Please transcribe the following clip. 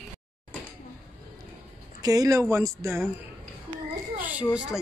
Kayla wants the shoes like.